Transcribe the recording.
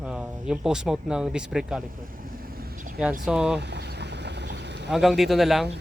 Yung post mount ng disc brake caliper. Yan, so hanggang dito na lang.